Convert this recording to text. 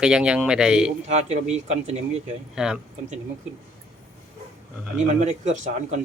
ก็ยังไม่ได้ ผมทาจระบีกันสนิมเฉย ครับ ๆกันสนิมมันขึ้น อันนี้มันไม่ได้เคลือบสารกัน